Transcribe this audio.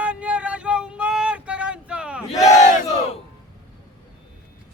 मान्य राजभाऊ उंबरकरांचा.